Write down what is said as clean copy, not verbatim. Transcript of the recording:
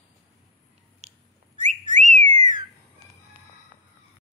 (no speech)